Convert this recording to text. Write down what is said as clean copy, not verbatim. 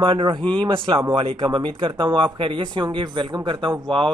रहीम, अस्सलाम वालेकुम। उम्मीद करता हूँ आप खैरियत से होंगे। Welcome करता हूँ वाओ।